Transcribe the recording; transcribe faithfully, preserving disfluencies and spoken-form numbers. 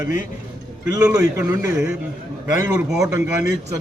కానీ పిల్లలు ఇక్కడ నుండి బెంగళూరు పోవటం కానీ.